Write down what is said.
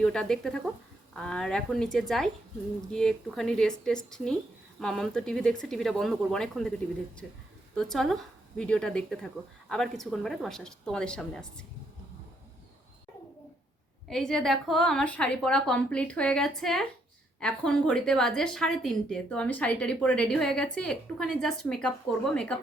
ভিডিওটা দেখতে থাকো। আর এখন নিচে যাই, গিয়ে একটুখানি রেস্ট টেস্ট নিই। মামাম তো টিভি দেখছে, টিভিটা বন্ধ করবো, অনেকক্ষণ থেকে টিভি দেখছে। তো চলো ভিডিওটা দেখতে থাকো, আবার কিছুক্ষণ পরে তোমাদের সামনে আসছি। এই যে দেখো আমার শাড়ি পরা কমপ্লিট হয়ে গেছে। এখন ঘড়িতে বাজে 3:30। তো আমি শাড়ি টাড়ি পরে রেডি হয়ে গেছি। একটুখানি জাস্ট মেকআপ করবো। মেকআপ।